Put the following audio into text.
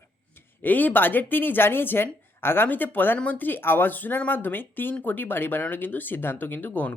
এই বাজেট তিনি জানিয়েছেন, আগামীতে প্রধানমন্ত্রী আবাস যোজনার মাধ্যমে 3 কোটি বাড়ি বানানোর কিন্তু সিদ্ধান্ত কিন্তু গ্রহণ।